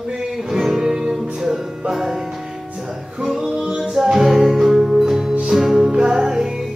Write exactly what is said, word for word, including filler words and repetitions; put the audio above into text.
ไม่ลืมเธอไป จากหัวใจ ฉันแพ้